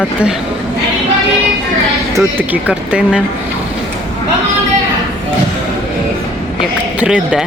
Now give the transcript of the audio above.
Тут такі картини, як 3D.